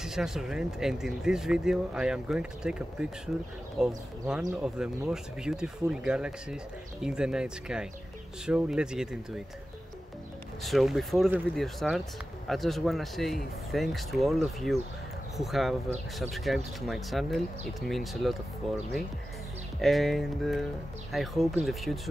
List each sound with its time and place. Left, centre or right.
0.0 s speech: centre
10.6 s speech: centre